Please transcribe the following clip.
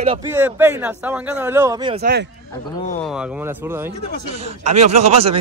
Los pibes de Peina, están bancando los lobos, amigo, ¿sabes? ¿A cómo la zurda ahí? ¿Qué te pasó? Amigo, flojo pasa, me.